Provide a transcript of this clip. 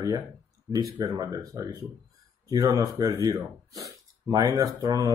D સ્ક્વેરમાં દર્શાવીશું. 0નો square 0, minus 3નો.